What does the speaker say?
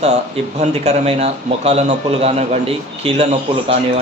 ఇబ్బందికరమైన మోకాళ్ళ నొప్పులు కానివ్వండి, కీళ్ళ నొప్పులు కానివ్వండి.